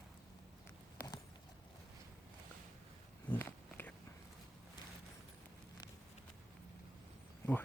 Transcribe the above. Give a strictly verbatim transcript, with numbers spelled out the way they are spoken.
นี่เก็บ โอ้ย